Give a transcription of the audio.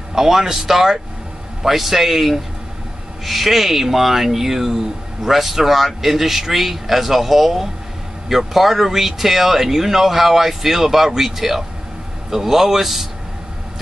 I want to start by saying shame on you, restaurant industry as a whole. You're part of retail, and you know how I feel about retail. The lowest